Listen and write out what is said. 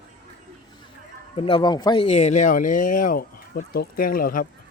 เพิ่นเอาบั้งไฟเอแล้วแล้วเพิ่นตกแต่งแล้วครับ